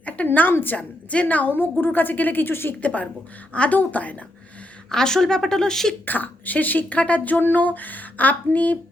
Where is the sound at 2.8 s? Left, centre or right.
Left.